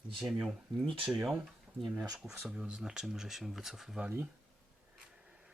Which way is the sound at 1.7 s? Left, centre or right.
Right.